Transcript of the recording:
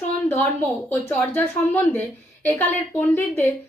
ধর্ম ও চর্যা সম্বন্ধে একালের পণ্ডিতদের।